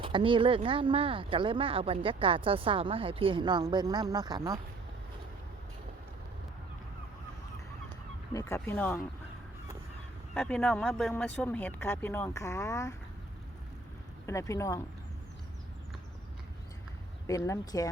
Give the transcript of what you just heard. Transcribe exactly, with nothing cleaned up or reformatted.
อันนี้เลิกงานมาก็เลยมาเอาบรรยากาศเช้าๆมาให้พี่ให้น้องเบิ่งนำเนาะค่ะเนาะ นี่ค่ะพี่น้อง พาพี่น้องมาเบิ่งมาชมเห็ดค่ะพี่น้องค่ะ เป็นไงพี่น้อง เป็นน้ำแข็ง